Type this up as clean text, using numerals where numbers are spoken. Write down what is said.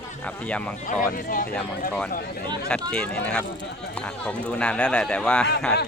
พญามังกรพญามังกรเห็นชัดเจนเลยนะครับ ผมดูนานแล้วแหละแต่ว่า